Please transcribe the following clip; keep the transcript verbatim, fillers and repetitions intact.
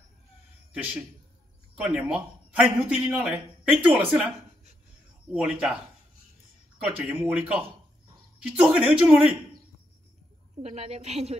就是có niệm mò hay nhu tí nó lại bị chùa là xí nè. 我的家，có chỉ mua đi có，chỉ做个两就没哩。 Bữa nay.